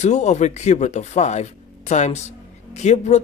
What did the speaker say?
2 over cube root of 5 times cube root